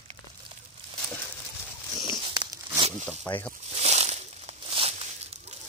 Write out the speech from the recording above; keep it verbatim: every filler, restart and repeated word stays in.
ดูอันต่อไปครับ